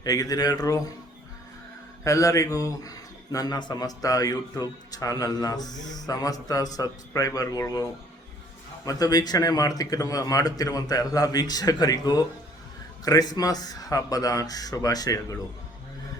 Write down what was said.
ಹೇಗಿದ್ದೀರಿ ಎಲ್ಲರೂ? ಎಲ್ಲರಿಗೂ ನನ್ನ ಸಮಸ್ತ ಯೂಟ್ಯೂಬ್ ಚಾನಲ್ನ ಸಮಸ್ತ ಸಬ್ಸ್ಕ್ರೈಬರ್ಗಳಿಗೂ ಮತ್ತು ವೀಕ್ಷಣೆ ಮಾಡುತ್ತಿರುವಂಥ ಎಲ್ಲ ವೀಕ್ಷಕರಿಗೂ ಕ್ರಿಸ್ಮಸ್ ಹಬ್ಬದ ಶುಭಾಶಯಗಳು.